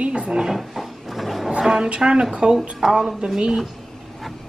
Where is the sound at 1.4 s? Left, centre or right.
Centre.